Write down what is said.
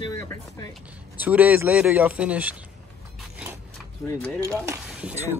2 days later, y'all finished. 2 days later, dog?